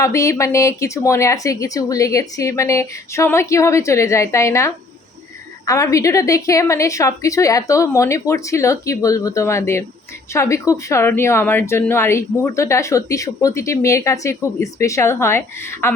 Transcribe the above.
সবই মানে কিছু মনে আছে, কিছু ভুলে গেছি, মানে সময় কিভাবে চলে যায়, তাই না? আমার ভিডিওটা দেখে মানে সব কিছু এত মনে পড়ছিল, কি বলবো তোমাদের, সবই খুব স্মরণীয় আমার জন্য। আর এই মুহূর্তটা সত্যি প্রতিটি মেয়ের কাছে খুব স্পেশাল হয়।